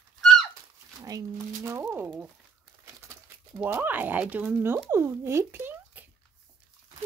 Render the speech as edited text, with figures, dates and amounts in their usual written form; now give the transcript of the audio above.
I know. Why? I don't know. Eh, Pink?